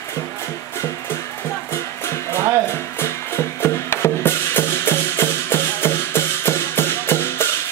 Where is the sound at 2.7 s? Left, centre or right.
Left.